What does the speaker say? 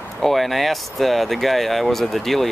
Oh, and I asked the guy, I was at the dealer